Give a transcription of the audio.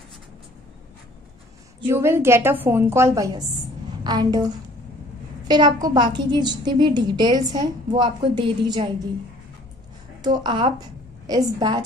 You will get a phone call by us and फिर आपको बाकी की जितनी भी डिटेल्स हैं वो आपको दे दी जाएगी। तो आप इस बैच।